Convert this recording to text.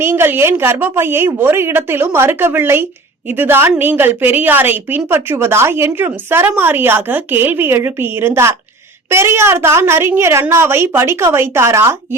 நீங்கள் ஏன் கர்ப்பப்பையை ஒரு இடத்திலும் அறுக்கவில்லை? இதுதான் நீங்கள் பெரியாரை பின்பற்றுவதா என்றும் சரமாரியாக கேள்வி எழுப்பியிருந்தார். பெரியார் தான் அறிஞர் அண்ணாவை படிக்க வைத்தாரா?